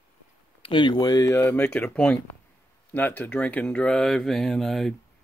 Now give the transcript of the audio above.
Anyway, I make it a point not to drink and drive, and I